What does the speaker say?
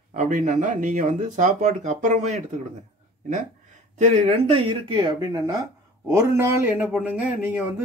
அப்படின்னா நீங்கள் வந்து சாப்பாட்டுக்கு அப்புறமே எடுத்துக்கிடுங்க. என்ன சரி ரெண்டும் இருக்குது அப்படின்னா ஒரு நாள் என்ன பண்ணுங்க, நீங்கள் வந்து